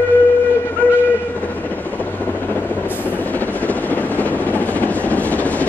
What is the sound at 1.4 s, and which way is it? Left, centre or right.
Vehicle, left.